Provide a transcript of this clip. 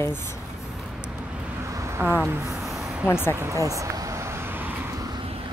One second, guys.